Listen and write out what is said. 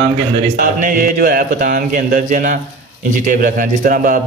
के अंदर आपने ये जो है पताम के अंदर जो है ना इंची टेप रखना है। जिस तरह आप।